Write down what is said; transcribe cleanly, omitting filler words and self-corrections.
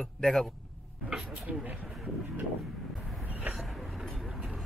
দেখাবো।